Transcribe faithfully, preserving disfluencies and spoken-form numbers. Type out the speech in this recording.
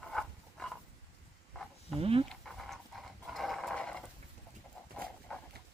Hmm?